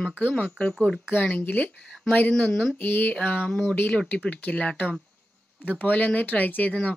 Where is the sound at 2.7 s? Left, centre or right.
Left.